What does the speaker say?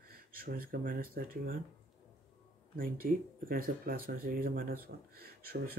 সমান -31 90, এখানে আছে +1, সেখানে -1 সমান।